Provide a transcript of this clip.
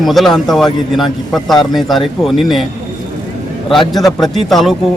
ಮೊದಲ ಹಂತವಾಗಿ ದಿನಾಂಕ 26ನೇ ತಾರೀಕು ನಿನ್ನೆ ರಾಜ್ಯದ ಪ್ರತಿ ತಾಲೂಕು.